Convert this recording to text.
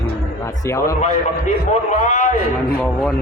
หวาดเสียวครับ วนไว้ บักจี๊ดวนไว้ มันบ่วน